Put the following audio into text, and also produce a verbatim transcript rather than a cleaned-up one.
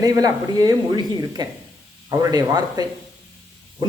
நினைவில் அப்படியே மூழ்கி இருக்கேன். அவருடைய வார்த்தை.